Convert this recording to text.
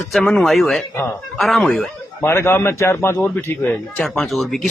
सच्चा मनु आयु है। हाँ। आराम हुई है। हमारे गांव में 4-5 और भी ठीक हुए जी। 4-5 और भी।